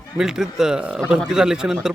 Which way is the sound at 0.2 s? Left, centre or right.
Centre.